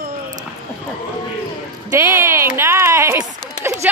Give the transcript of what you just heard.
Dang, nice. Good job.